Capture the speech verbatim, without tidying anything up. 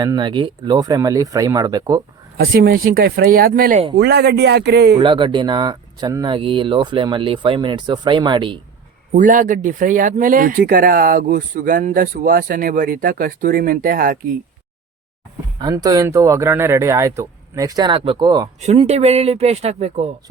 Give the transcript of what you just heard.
ಚೆನ್ನಾಗಿ ಲೋ ಫ್ಲೇಮಲ್ಲಿ ಫ್ರೈ ಮಾಡಬೇಕು. ಹಸಿ ಮೆಣಸಿನ್ಕಾಯಿ ಫ್ರೈ ಆದ್ಮೇಲೆ ಉಳ್ಳಾಗಡ್ಡಿ ಹಾಕ್ರಿ. ಉಳ್ಳಾಗಡ್ಡಿನ ಚೆನ್ನಾಗಿ ಲೋ ಫ್ಲೇಮಲ್ಲಿ five minutes fry ಮಾಡಿ. ಉಳ್ಳಾಗಡ್ಡಿ ಫ್ರೈ ಆದ್ಮೇಲೆ ರುಚಿಕರ ಹಾಗೂ ಸುಗಂಧ ಸುವಾಸನೆ ಭರಿತ ಕಸ್ತೂರಿ ಮೆಂತೆ ಹಾಕಿ. ಅಂತೂ ಇಂತೂ ಒಗ್ಗರಣೆ ರೆಡಿ ಆಯಿತು. ನೆಕ್ಸ್ಟ್ ಏನು ಹಾಕಬೇಕು? ಶುಂಠಿ ಬೆಳ್ಳುಳ್ಳಿ ಪೇಸ್ಟ್ ಹಾಕ್ಬೇಕು.